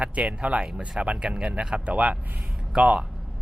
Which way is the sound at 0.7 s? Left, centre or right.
Centre.